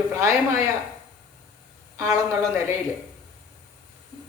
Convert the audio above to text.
പ്രായമായ ആളെന്നുള്ള നിലയിൽ.